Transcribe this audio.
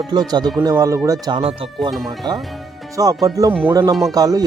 అప్పట్లో చదువుకునే వాళ్ళు కూడా చాలా తక్కువ అనమాట. సో అప్పట్లో మూఢనమ్మకాలు.